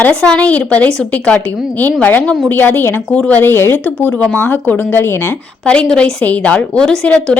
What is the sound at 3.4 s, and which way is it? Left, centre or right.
A woman's voice, left.